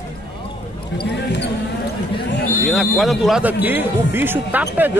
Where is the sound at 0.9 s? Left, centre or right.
Left.